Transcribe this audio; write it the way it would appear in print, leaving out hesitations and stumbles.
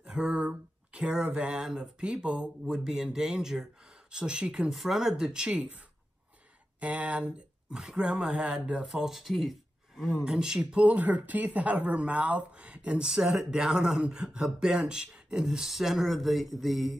Her caravan of people would be in danger. So she confronted the chief, and my grandma had false teeth. And she pulled her teeth out of her mouth and set it down on a bench in the center of the